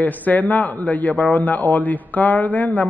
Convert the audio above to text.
Cena la llevaron a Olive Garden.